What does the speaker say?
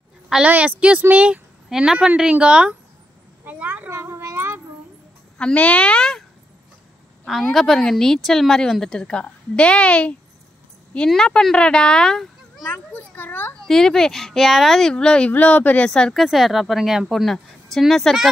Hello, excuse me, என்ன பண்ணுறீங்க? அம்மே, அங்கே பாருங்க, நீச்சல் மாதிரி வந்துட்டு இருக்கா. டேய், என்ன பண்ணுறடா? திருப்பி யாராவது இவ்வளோ இவ்வளோ பெரிய சர்க்கஸ் ஏறுறா பாருங்க என் பொண்ணு. சின்ன சர்க்கஸ்.